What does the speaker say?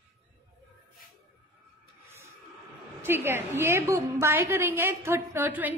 ठीक है, ये बाय करेंगे।